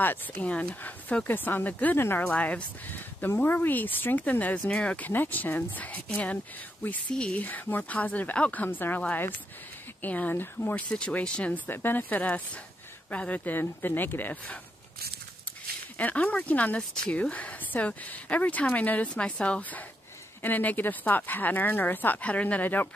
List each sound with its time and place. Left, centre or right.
0.0 s speech: left
10.0 s speech: left
10.9 s speech: centre
16.0 s speech: left